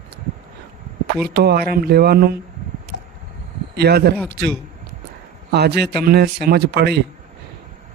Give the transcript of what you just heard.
પૂરતો આરામ લેવાનું યાદ રાખજો. આજે તમને સમજ પડી.